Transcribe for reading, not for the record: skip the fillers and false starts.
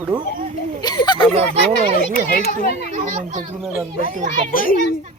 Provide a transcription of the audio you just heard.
ఇప్పుడు మన డ్రోన్ అనేది హైట్ మనం పెట్టుకునే దాన్ని బట్టి ఉంటుంది.